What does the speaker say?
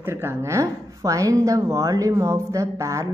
கொடுத்துருக்காங்க. Find the volume of the parallel.